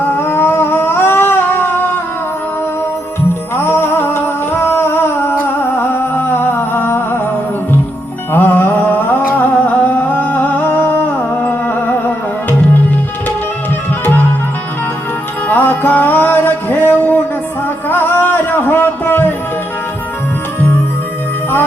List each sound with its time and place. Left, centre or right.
0.2 s a sound: left
3.5 s music: left
8.3 s music: left
14.0 s music: left
15.4 s music: left
17.8 s a sound: left